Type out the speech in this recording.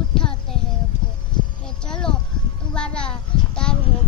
उठाते हैं उनको कि चलो तुम्हारा टाइम हो।